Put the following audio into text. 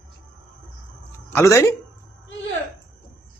আলু দেয়নি?